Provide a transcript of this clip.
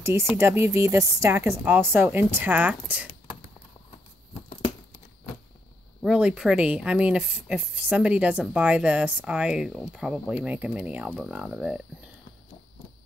DCWV, this stack is also intact. Really pretty. I mean, if somebody doesn't buy this, I will probably make a mini album out of it.